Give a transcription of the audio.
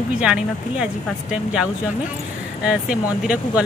ବି ଜାଣିନଥିଲି, ଆଜି first time ଯାଉଛୁ ଆମେ ସେ ମନ୍ଦିରକୁ।